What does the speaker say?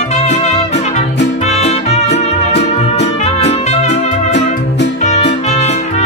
(no speech)